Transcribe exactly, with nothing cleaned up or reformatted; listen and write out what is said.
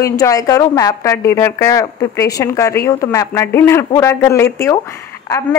Enjoy करो। मैं अपना डिनर का प्रिपरेशन कर रही हूँ, तो मैं अपना डिनर पूरा कर लेती हूँ। अब मैं।